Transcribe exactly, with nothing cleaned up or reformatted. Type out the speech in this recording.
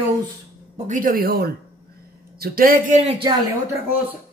Yo uso un poquito de bijol. Si ustedes quieren echarle otra cosa,